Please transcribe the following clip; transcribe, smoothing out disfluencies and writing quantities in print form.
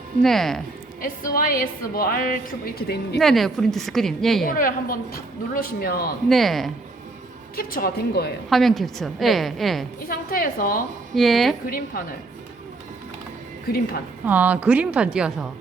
네. SYS 뭐 R cube 이렇게 돼 있는 게 네네, 프린트 스크린. 예. 이거를 한번 탁 누르시면 캡처가 된 거예요. 화면 캡처. 예. 이 상태에서 그림판. 아, 그림판 띄어서.